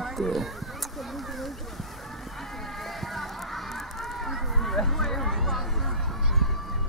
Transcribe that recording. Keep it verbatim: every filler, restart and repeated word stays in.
Det.